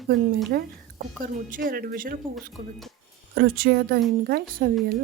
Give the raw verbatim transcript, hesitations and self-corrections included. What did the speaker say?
ಬಂದಮೇಲೆ ಕುಕ್ಕರ್ ಮುಚ್ಚಿ ಎರಡು ವಿಷಲ್ ಕೂಗಿಸ್ಕೋಬೇಕು. ರುಚಿಯಾದ ಎಣ್ಗಾಯಿ ಸವಿಯಲು.